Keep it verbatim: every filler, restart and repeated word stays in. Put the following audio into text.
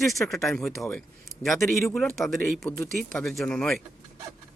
নির্দিষ্ট একটা টাইম হতে হবে। যাদের ইরেগুলার তাদের এই পদ্ধতি তাদের জন্য নয়।